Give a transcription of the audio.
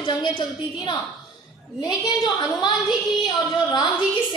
जंगें चलती थी ना, लेकिन जो हनुमान जी की और जो राम जी की।